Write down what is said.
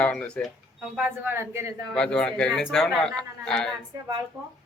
જવાનું છે. બાજુવાળાને ઘરે જવાનું. બાજુવાળાને ઘરે નથી જવાનું? નાના નાના છે બાળકો.